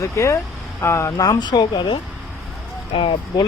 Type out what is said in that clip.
নাম সহকারে বলে।